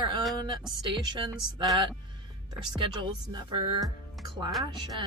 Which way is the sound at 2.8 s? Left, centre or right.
Centre.